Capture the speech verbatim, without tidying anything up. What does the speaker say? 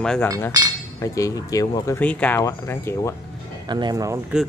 Ở gần á phải chịu chịu một cái phí cao á, ráng chịu á. Anh em nào cứ.